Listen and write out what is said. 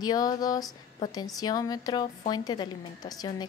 Diodos, potenciómetro, fuente de alimentación.